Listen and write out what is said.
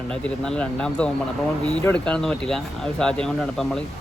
2024 രണ്ടാമത്തെ നോമ്പാണ്. അപ്പോൾ നമ്മൾ വീഡിയോ എടുക്കാനൊന്നും പറ്റില്ല, ആ ഒരു സാഹചര്യം കൊണ്ടാണ്. അപ്പോൾ നമ്മൾ